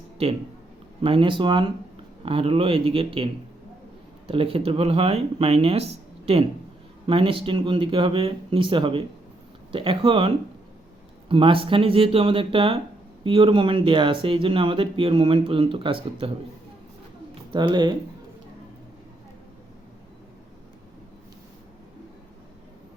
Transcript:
10, -1 আর হলো এদিকে 10, তাহলে ক্ষেত্রফল হয় -10। -10 কোন দিকে হবে? নিচে হবে। তো এখন মাঝখানে যেহেতু আমাদের একটা পিওর মোমেন্ট দেওয়া আছে, এই জন্য আমাদের পিওর মোমেন্ট পর্যন্ত কাজ করতে হবে। তাহলে।